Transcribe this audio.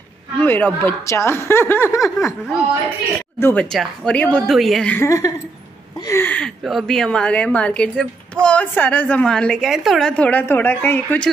मेरा बच्चा बुद्धू बच्चा, और ये बुद्धू ही है। तो अभी हम आ गए मार्केट से, बहुत सारा सामान लेके आए, थोड़ा थोड़ा थोड़ा, कहीं कुछ।